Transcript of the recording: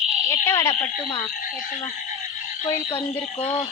எட்டவாடா பட்டுமா, எட்டவா கோயிலுக்கு வந்திருக்கோம்.